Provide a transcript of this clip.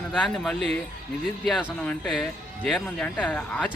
దాన్ని మళ్ళీ నిధిధ్యాసనం అంటే జీర్ణం అంటే.